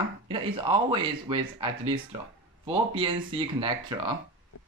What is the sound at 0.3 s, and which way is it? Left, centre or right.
Speech, centre.